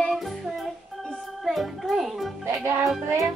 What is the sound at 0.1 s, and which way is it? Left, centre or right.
Music, centre.